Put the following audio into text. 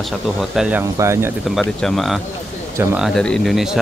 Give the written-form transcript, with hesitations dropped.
Satu hotel yang banyak ditempati jamaah dari Indonesia.